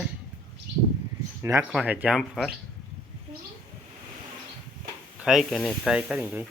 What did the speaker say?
નાખવા હે જામફળ. ખાઈ કે નહીં, ટ્રાય કરી જોઈ.